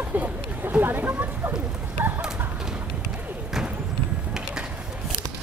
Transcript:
誰が待ちとんねん。